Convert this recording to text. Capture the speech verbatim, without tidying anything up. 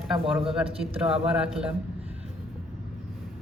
একটা বর্গাকার চিত্র আবার আঁকলাম।